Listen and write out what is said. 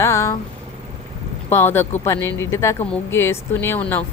పావుదక్కు 12 దాకా ముగ్గు వేస్తూనే ఉన్నాం.